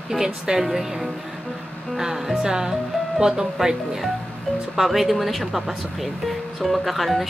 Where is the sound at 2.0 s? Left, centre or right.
Centre.